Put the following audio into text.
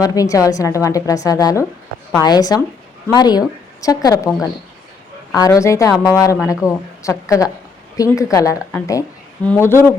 సమర్పించవలసినటువంటి ప్రసాదాలు పాయసం మరియు చక్కెర పొంగలి. ఆ రోజైతే అమ్మవారు మనకు చక్కగా పింక్ కలర్ అంటే ముదురు.